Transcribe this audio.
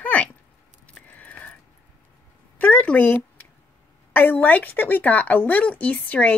Time. Thirdly, I liked that we got a little Easter egg.